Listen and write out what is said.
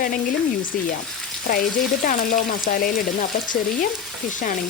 വേണമെങ്കിലും യൂസ് ചെയ്യാം. ഫ്രൈ ചെയ്തിട്ടാണല്ലോ മസാലയിലിടുന്നത്. അപ്പോൾ ചെറിയ ഫിഷാണെങ്കിൽ.